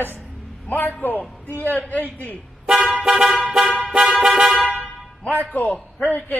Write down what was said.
Marco TM80. Marco Hurricane.